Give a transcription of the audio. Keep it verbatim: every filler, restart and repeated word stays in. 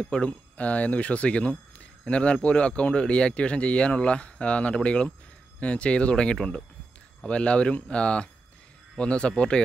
പെടും എന്ന് വിശ്വസിക്കുന്നു. എന്നിരുന്നാൽ പോലും അക്കൗണ്ട് ഡീആക്ടിവേഷൻ ചെയ്യാനുള്ള നടപടികളും ചെയ്തു തുടങ്ങിയിട്ടുണ്ട്. അപ്പോൾ എല്ലാവരും ഒന്ന് സപ്പോർട്ട് ചെയ്യുക.